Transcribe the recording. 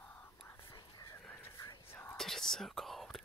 Dude, it's so cold.